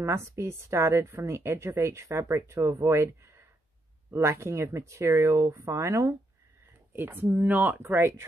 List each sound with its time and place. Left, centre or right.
0.0 s speech: right
6.9 s speech: right
7.8 s speech: right